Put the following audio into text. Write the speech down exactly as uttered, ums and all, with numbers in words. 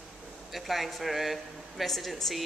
Applying for a residency.